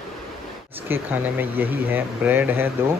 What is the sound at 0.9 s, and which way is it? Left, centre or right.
Speech, centre.